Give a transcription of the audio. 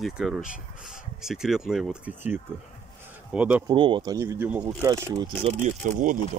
Короче, секретные вот какие-то водопровод. Они, видимо, выкачивают из объекта воду.